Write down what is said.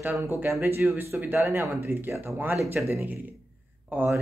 उनको कैम्ब्रिज विश्वविद्यालय ने आमंत्रित किया था वहाँ लेक्चर देने के लिए। और।